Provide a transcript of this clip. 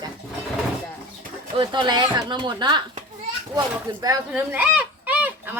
จ้ะ เออ ตอแหลคักเนาะหมดเนาะ อ้วกบ่ขึ้นไปเอาขนมแน่ เอ๊ะ เอามา